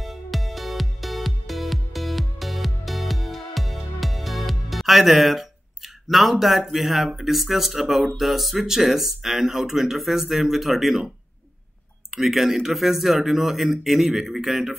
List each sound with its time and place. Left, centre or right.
0.0 s music: centre
6.0 s speech: centre
12.2 s speech: centre